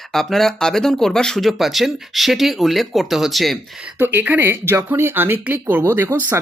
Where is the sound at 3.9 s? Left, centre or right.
Right.